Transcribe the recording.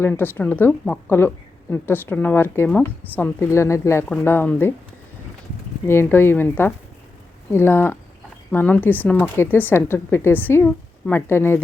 Interest ఉండదు. మొక్కలు interest ఉన్న వారికి ఏమో సొంత ఇల్లు అనేది లేకుండా ఉంది. ఏంటో ఈ వింత. ఇలా మనం తీసిన మొక్క అయితే సెంటర్కి పెట్టేసి మట్టి అనేది.